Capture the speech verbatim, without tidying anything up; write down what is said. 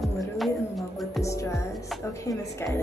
I'm literally in love with this dress. Okay, Miss Guided.